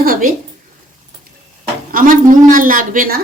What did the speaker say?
হবে। আমার নুন আর লাগবে না।